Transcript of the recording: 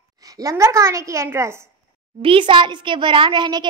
लंगर खाने की एंट्रेंस। 20 साल इसके वीरान रहने के।